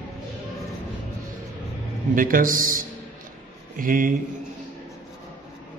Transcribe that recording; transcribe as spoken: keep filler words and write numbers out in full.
Because he.